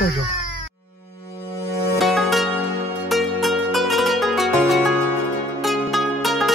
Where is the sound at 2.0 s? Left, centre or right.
Centre.